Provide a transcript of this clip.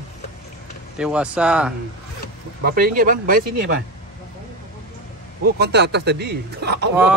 Dewasa. Berapa ringgit bang? Bayar sini bang. Oh, kaunter atas tadi. Wah.